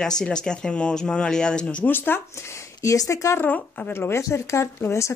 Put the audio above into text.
Y las que hacemos manualidades nos gusta. Y este carro, a ver, lo voy a acercar, lo voy a sacar.